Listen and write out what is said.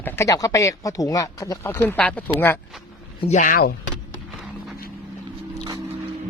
ขยับเข้าไปผ้าถุงอ่ะขยับขึ้นไปผ้าถุงอ่ะ ยาว